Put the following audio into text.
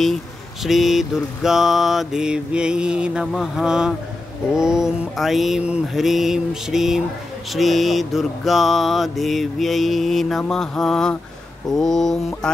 श्री दुर्गा देव्यै नमः। ॐ ऐं ह्रीं श्रीं श्री दुर्गा देव्यै नमः। ॐ।